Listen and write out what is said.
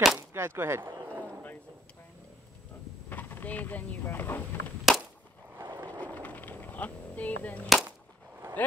Okay, you guys go ahead. Dave, then you, Brian. Huh? Dave, then you.